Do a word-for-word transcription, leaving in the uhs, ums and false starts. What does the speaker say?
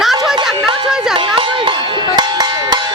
নাচ হয়ে যাক, নাচ হয়ে যাক, নাচ হয়ে যাক।